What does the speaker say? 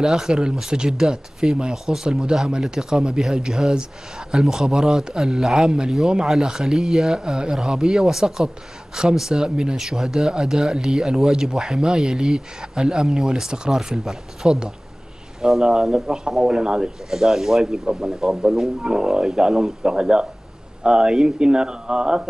آخر المستجدات فيما يخص المداهمة التي قام بها جهاز المخابرات العامة اليوم على خلية إرهابية وسقط 5 من الشهداء أداء للواجب وحماية للأمن والاستقرار في البلد. تفضل. نترحم أولا على الشهداء، الواجب ربنا يتقبلهم ويجعلهم شهداء. يمكن آخر.